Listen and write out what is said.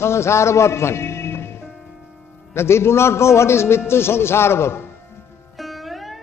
Samsara Vartmani. Now they do not know what is Mrityu Samsara Vartmani.